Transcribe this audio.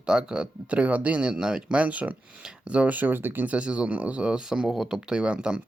Так, 3 години, навіть менше. Залишилось до кінця сезону самого, тобто івента.